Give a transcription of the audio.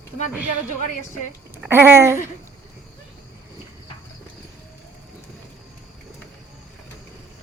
তোমার দিদি আরো জোগাড়ি এসছে। হ্যাঁ।